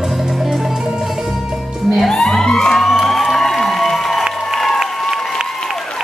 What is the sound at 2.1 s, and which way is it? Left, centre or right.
Music, centre.